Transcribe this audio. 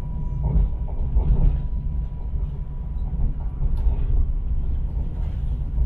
(no speech)